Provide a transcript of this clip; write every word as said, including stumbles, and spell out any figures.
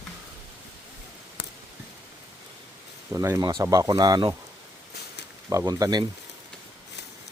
Ito na yung mga sabako na ano, bagong tanim.